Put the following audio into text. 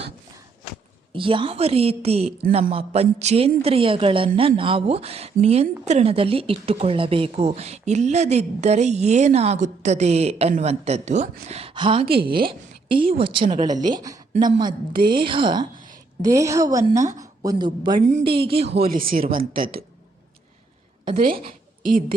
ಯಾವ ರೀತಿ ನಮ್ಮ ಪಂಚೇಂದ್ರಿಯಗಳನ್ನು ನಾವು ನಿಯಂತ್ರಣದಲ್ಲಿ ಇಟ್ಟುಕೊಳ್ಳಬೇಕು, ಇಲ್ಲದಿದ್ದರೆ ಏನಾಗುತ್ತದೆ ಅನ್ನುವಂಥದ್ದು. ಹಾಗೆಯೇ ಈ ವಚನಗಳಲ್ಲಿ ನಮ್ಮ ದೇಹವನ್ನು ಒಂದು ಬಂಡಿಗೆ ಹೋಲಿಸಿರುವಂಥದ್ದು. ಅಂದರೆ ಈ.